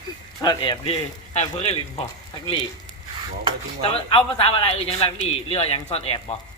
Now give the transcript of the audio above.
ซ่อนแอบดิให้เพื่อนลินบอกฮักลี่ บอกไปถึงว่า แต่ว่าเอาภาษาอะไรเออยังลักลี่เรียกว่ายังซ่อนแอบบ่